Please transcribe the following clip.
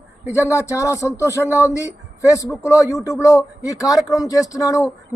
నిజంగా చాలా సంతోషంగా ఉంది. ఫేస్బుక్లో, యూట్యూబ్లో ఈ కార్యక్రమం చేస్తున్నాను.